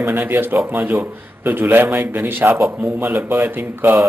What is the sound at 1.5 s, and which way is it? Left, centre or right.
A man's voice, right.